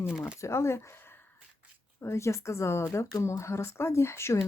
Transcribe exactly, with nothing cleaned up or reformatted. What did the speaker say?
Реанімацію. Але е, я сказала, да, в тому розкладі, що він.